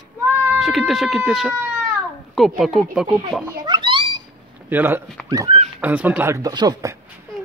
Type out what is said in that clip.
شو كدير شو كدير شو كوبا كوبا كوبا. يلا نطلع لك، شوف.